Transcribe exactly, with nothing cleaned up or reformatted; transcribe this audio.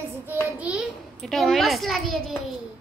দিয়ে দিই। এটা অয়েল আছে। মশলা দিয়ে দিই।